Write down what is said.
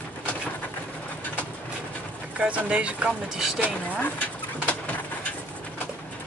Kijk uit aan deze kant met die steen hoor.